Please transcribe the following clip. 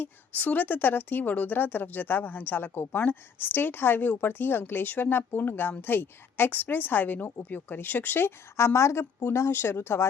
સુરત તરફથી વડોદરા તરફ જતા વાહન ચાલકો પણ સ્ટેટ હાઈવે ઉપરથી અંકલેશ્વરના પુન ગામ થઈ એક્સપ્રેસ હાઈવેનો ઉપયોગ કરી શકશે. આ માર્ગ પુનઃ શરૂ થવા.